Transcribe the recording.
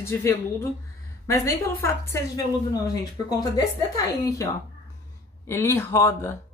De veludo, mas nem pelo fato de ser de veludo não, gente, por conta desse detalhinho aqui, ó. Ele roda.